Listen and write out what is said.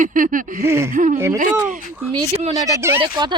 মিঠু মনে ওটা ধরে কথা।